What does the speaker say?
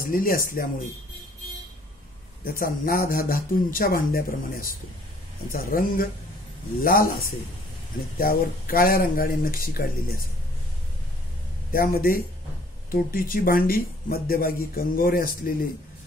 वाजलेली असल्यामुळे त्याचा नाद हा धातूंच्या भांड्याप्रमाणे असतो. त्यांचा रंग लाल असे आणि त्यावर काळ्या रंगाने नक्षी काढलेली असे. त्यामध्ये तोटीची भांडी, मध्यभागी कंगोरे असलेले.